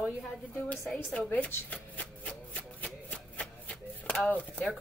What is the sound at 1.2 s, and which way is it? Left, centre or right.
Shuffling cards, left.